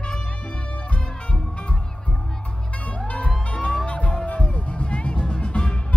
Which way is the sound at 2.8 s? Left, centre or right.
Left.